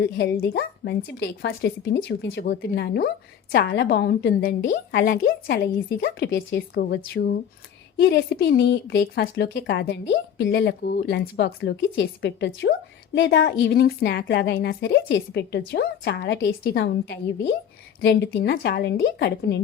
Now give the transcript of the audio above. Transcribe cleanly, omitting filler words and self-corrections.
హెల్దీగా మంచి బ్రేక్ఫాస్ట్ రెసిపీని చూపించబోతున్నాను. చాలా బాగుంటుందండి. అలాగే చాలా ఈజీగా ప్రిపేర్ చేసుకోవచ్చు. ఈ రెసిపీని బ్రేక్ఫాస్ట్లోకే కాదండి, పిల్లలకు లంచ్ బాక్స్లోకి చేసి పెట్టొచ్చు, లేదా ఈవినింగ్ స్నాక్ లాగా అయినా సరే చేసి పెట్టొచ్చు. చాలా టేస్టీగా ఉంటాయి ఇవి. రెండు తిన్నా చాలండి, కడుపు నిండు.